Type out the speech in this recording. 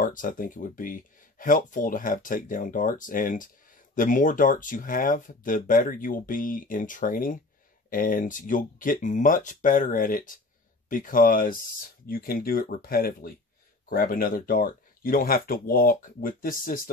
I think it would be helpful to have takedown darts, and the more darts you have, the better you will be in training, and you'll get much better at it because you can do it repetitively. Grab another dart. You don't have to walk with this system.